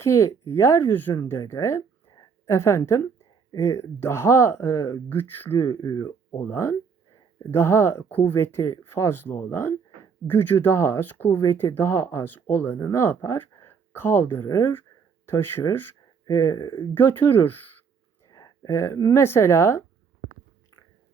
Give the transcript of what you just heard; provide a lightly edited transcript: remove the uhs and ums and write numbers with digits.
Ki yeryüzünde de efendim daha güçlü olan, daha kuvveti fazla olan, gücü daha az, kuvveti daha az olanı ne yapar? Kaldırır, taşır, götürür. Mesela.